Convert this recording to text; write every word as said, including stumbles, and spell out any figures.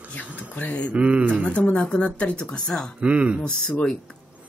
いや、本当これ、どなたも亡くなったりとかさ、うん、もうすごい。